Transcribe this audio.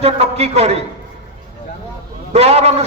জন্য কি করি? দোয়ার।